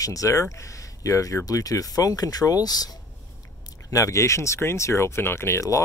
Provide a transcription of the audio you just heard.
There. You have your Bluetooth phone controls, navigation screen, so you're hopefully not going to get lost.